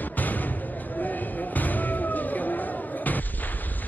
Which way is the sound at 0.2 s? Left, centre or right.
Left.